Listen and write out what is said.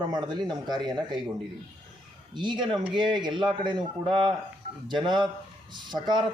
ಪ್ರಮಾಣದಲ್ಲಿ ನಮ್ಮ ಕಾರ್ಯನ ಕೈಗೊಂಡಿದ್ದೀವಿ. ಈಗ ನಮಗೆ ಎಲ್ಲ ಕಡೆಯೂ ಕೂಡ ಜನ ಸಕಾರಾತ್ಮಕ.